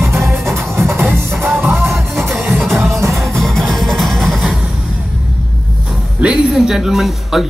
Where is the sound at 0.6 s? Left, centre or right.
Right.